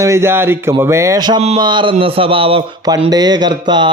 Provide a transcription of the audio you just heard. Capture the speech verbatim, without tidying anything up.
വിചാരിക്കുമ്പോൾ വേഷം മാറുന്ന സ്വഭാവം പണ്ടേ കർത്താവ്.